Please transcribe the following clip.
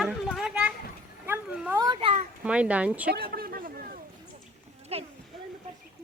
Майданчик.